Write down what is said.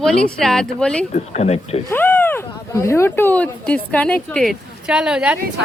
বলিস রাত বলি। Disconnected. Bluetooth disconnected. চলো যাচ্ছি।